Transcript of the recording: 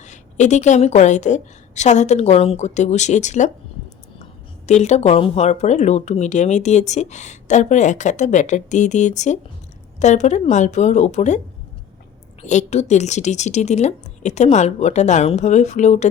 এদিকে আমি কড়াইতে সাদা তেল গরম করতে বসিয়েছিলাম। তেলটা গরম হওয়ার পরে লো টু মিডিয়ামে দিয়েছি। তারপরে এক হাতা ব্যাটার দিয়ে দিয়েছি। তারপরে মালপোয়ার ওপরে একটু তেল ছিটিয়ে ছিটিয়ে দিলাম। এতে মালপোয়াটা দারুণভাবে ফুলে উঠেছে।